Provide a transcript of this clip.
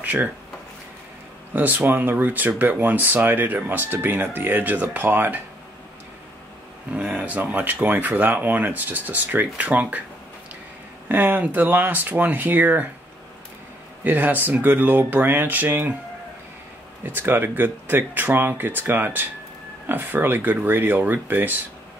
This one, the roots are a bit one-sided. It must have been at the edge of the pot. There's not much going for that one. It's just a straight trunk. And the last one here, it has some good low branching. It's got a good thick trunk. It's got a fairly good radial root base.